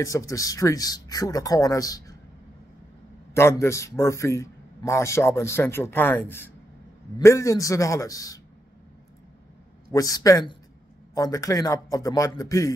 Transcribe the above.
Of the streets through the corners, Dundas, Murphy, Marsh Harbour, and Central Pines. Millions of dollars was spent on the cleanup of the mud and the peas.